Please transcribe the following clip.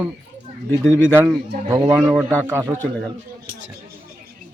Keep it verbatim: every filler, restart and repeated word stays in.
বিধির বিধান, ভগবান ওর ডাক আসো, চলে গেল। আচ্ছা।